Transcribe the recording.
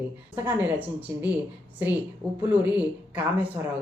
పుస్తకాన్ని రచించింది శ్రీ ఉప్పులూరి కామేశ్వరరావు.